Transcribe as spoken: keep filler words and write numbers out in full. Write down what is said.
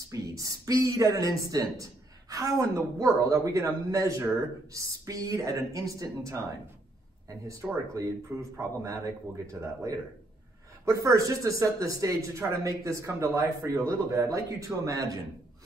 Speed. Speed at an instant. How in the world are we gonna measure speed at an instant in time? And historically, it proved problematic. We'll get to that later. But first, just to set the stage, to try to make this come to life for you a little bit, I'd like you to imagine.